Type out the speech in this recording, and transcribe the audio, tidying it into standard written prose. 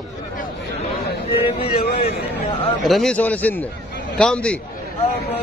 رميسة ولا سنة؟ كام دي؟